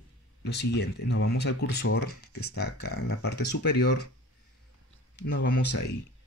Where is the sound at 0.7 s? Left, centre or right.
Left.